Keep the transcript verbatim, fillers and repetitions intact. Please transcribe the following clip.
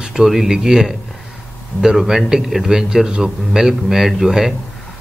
Story लिखी है, The Romantic Adventures of Milkmaid जो है।